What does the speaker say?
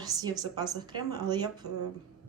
Є в запасах креми, але я б.